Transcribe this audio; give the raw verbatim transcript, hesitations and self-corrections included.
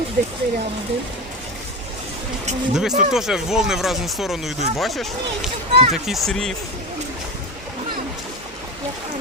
Десь ниряв один. Дивись, тут теж волны в різну сторону йдуть, бачиш? Тут якийсь ріф.